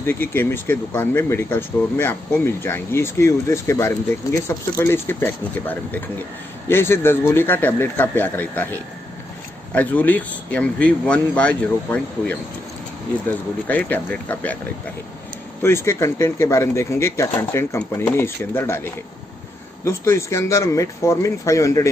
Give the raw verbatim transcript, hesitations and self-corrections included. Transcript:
नज़दीकी केमिस्ट के दुकान में, मेडिकल स्टोर में आपको मिल जाएंगी। इसके यूजेस के बारे में देखेंगे। सबसे पहले इसके पैकिंग के बारे में देखेंगे। यह इसे दस गोली का टैबलेट का पैक रहता है। Azulix M V one by zero point two M G, ये दस गोली का ये टैबलेट का पैक रहता है। तो इसके कंटेंट के बारे में देखेंगे, क्या कंटेंट कंपनी ने इसके अंदर डाले हैं। दोस्तों इसके अंदर मेटफॉर्मिन पाँच सौ।